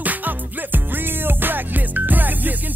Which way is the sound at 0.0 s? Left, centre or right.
Right.